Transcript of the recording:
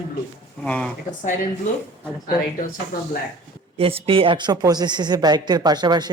Blue, এটা silent blue, আর এটা হচ্ছে আপনার black. SP 125 CC বাইকটির পাশাপাশি।